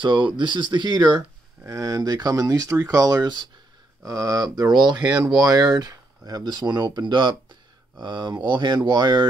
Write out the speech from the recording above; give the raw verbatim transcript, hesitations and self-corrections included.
So this is the heater, and they come in these three colors. Uh, they're all hand wired. I have this one opened up. Um, all hand wired.